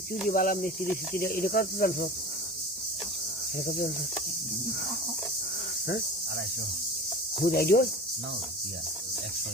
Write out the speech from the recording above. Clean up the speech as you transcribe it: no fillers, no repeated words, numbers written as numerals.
চুরিওয়ালা মিস্ত্রি ফিস্ত্রি এটা কত জানছো? এটা কত জানছো? হ্যাঁ, 250। বুঝাই দিও। না, ইয়া 100।